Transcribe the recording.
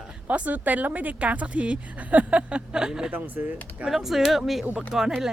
เพราะซื้อเต็นท์แล้วไม่ได้กางสักที อันนี้ไม่ต้องซื้อ ไม่ต้องซื้อมีอุปกรณ์ให้แล้ว